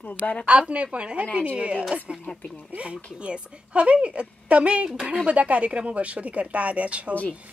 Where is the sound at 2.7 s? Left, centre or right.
Right.